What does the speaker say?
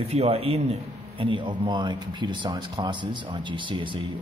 If you are in any of my computer science classes, IGCSE